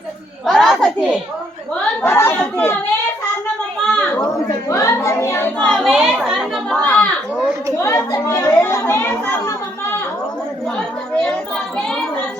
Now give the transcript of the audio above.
பராசக்தி. ஓம் சக்தி அம்மாவே சரணமம்மா. ஓம் சக்தி அம்மாவே சரணமம்மா. ஓம் சக்தி அம்மாவே சரணமம்மா. ஓம் சக்தி அம்மாவே.